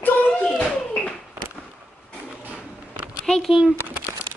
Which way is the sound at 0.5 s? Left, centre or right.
Left.